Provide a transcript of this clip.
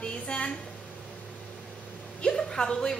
These in. You could probably